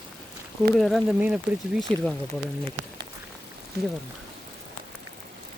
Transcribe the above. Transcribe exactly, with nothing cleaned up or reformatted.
கூடுதலாக அந்த மீனை பிடிச்சி வீசிடுவாங்க போல நினைக்கிறேன். இங்கே பாருங்க.